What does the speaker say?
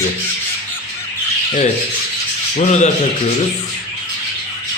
Evet. Bunu da takıyoruz.